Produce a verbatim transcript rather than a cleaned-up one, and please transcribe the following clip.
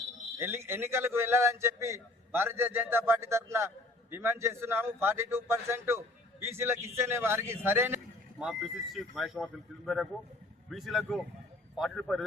ఎన్ని- ఎన్నికలకు వెళ్ళాలని చెప్పి భారతీయ జనతా పార్టీ తరఫున డిమాండ్ చేస్తున్నాము. Forty two percent బీసీలకు ఇస్తేనే వారికి సరైన మా పిసిసి చీఫ్ మహేష్ కుమార్ పిలుపు మేరకు బీసీలకు ఫార్టీ టూ.